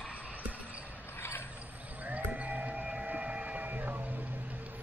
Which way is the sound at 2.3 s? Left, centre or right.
Right.